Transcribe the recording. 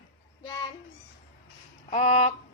Dan ออก